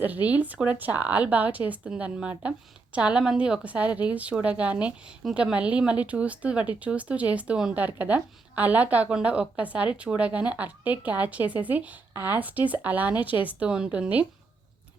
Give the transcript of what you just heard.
Reels కూడా చాలా బాగా చేస్తుందన్నమాట. చాలామంది ఒకసారి రీల్స్ చూడగానే ఇంకా మళ్ళీ మళ్ళీ చూస్తూ వాటి చూస్తూ చేస్తూ ఉంటారు కదా. అలా కాకుండా ఒక్కసారి చూడగానే అట్టే క్యాచ్ చేసేసి యాస్టీస్ అలానే చేస్తూ ఉంటుంది.